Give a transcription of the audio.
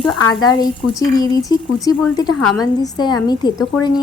তো আদার এই কুচি দিয়ে দিয়েছি। কুচি বলতে এটা হামানদিস্তায় আমি থেতো করে নিয়ে।